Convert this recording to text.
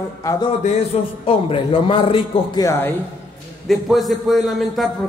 A dos de esos hombres, los más ricos que hay, después se pueden lamentar.